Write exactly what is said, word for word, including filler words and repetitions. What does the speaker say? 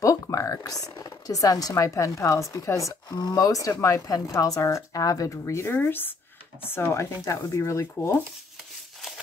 bookmarks to send to my pen pals, because most of my pen pals are avid readers. So I think that would be really cool.